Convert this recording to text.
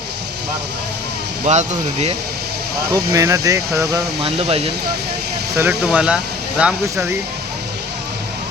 12 तास होती आहे. खूप मेहनत आहे, खरोखर मानलं पाहिजे. सल्यूट तुम्हाला. रामकृष्ण हरी.